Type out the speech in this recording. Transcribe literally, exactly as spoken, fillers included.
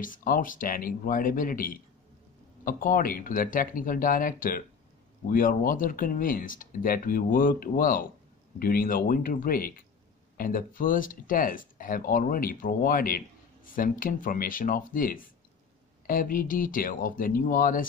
Its outstanding rideability. According to the technical director, we are rather convinced that we worked well during the winter break, and the first tests have already provided some confirmation of this. Every detail of the new R S.